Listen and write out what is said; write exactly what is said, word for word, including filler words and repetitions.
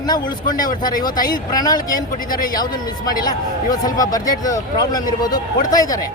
ಉಳಿಸ್ಕೊಂಡೇ ಬರ್ತಾರೆ. ಇವತ್ತು ಐದು ಪ್ರಣಾಳಿಕೆ ಏನು ಕೊಟ್ಟಿದ್ದಾರೆ, ಯಾವುದನ್ನು ಮಿಸ್ ಮಾಡಿಲ್ಲ. ಇವತ್ತು ಸ್ವಲ್ಪ ಬಜೆಟ್ ಪ್ರಾಬ್ಲಮ್ ಇರ್ಬೋದು, ಕೊಡ್ತಾ ಇದ್ದಾರೆ.